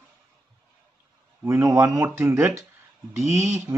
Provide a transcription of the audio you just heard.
We know one more thing, that D.